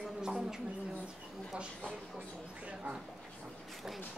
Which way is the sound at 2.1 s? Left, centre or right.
Right.